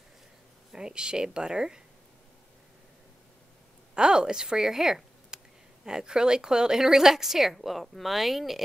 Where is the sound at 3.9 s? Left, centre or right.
Right.